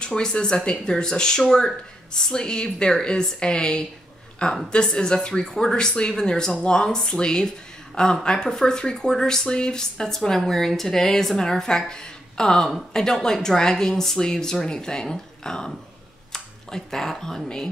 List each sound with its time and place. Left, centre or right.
0.0 s speech: centre